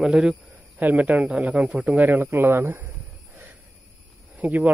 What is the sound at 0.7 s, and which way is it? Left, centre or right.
Speech, right.